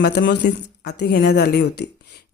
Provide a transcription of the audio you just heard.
मतमोजणी हाती घेण्यात आली होती.